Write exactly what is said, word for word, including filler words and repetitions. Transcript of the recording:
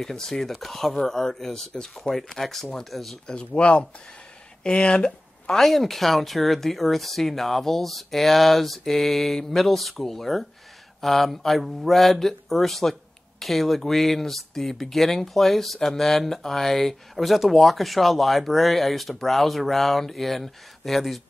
You can see the cover art is, is quite excellent as, as well. And I encountered the Earthsea novels as a middle schooler. Um, I read Ursula K. Le Guin's The Beginning Place, and then I, I was at the Waukesha Library. I used to browse around in, they had these